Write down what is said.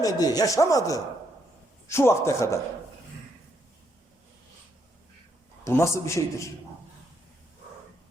Yaşamadı. Şu vakte kadar. Bu nasıl bir şeydir?